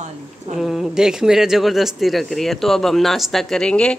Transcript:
देख मेरे ज़बरदस्ती रख रही है। तो अब हम नाश्ता करेंगे।